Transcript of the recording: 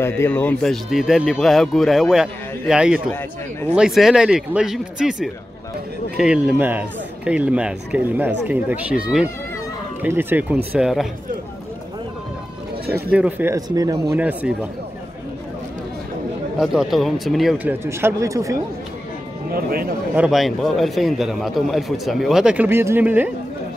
ديال الهوندا جديدة اللي بغاها كورها هو يعيط له. الله يسهل عليك، الله يجيبك التيسير. كاين الماعز، كاين الماعز، كاين الماعز، كاين داكشي زوين. كاين اللي تيكون سارح تيديروا فيه اثمنه مناسبة. هادو عطوهم 38. شحال بغيتو فيهم؟ 40. 40، بغاو 2000 درهم، عطوهم 1900. وهذاك البيض اللي من ليه؟